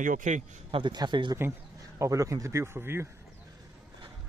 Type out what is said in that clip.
Are you okay? How the cafe is looking, overlooking the beautiful view.